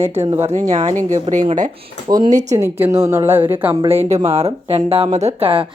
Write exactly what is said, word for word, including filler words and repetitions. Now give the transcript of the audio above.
എന്ന് പറഞ്ഞു, ഞാനും ഗബ്രിയും കൂടെ ഒന്നിച്ച് നിൽക്കുന്നു എന്നുള്ള ഒരു കംപ്ലൈൻറ്റ് മാറും. രണ്ടാമത്.